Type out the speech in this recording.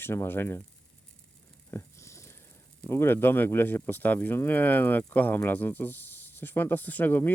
Marzenie. W ogóle domek w lesie postawić, no nie, no jak kocham las, no to coś fantastycznego.